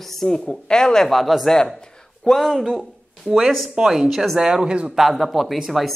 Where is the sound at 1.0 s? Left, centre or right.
Centre.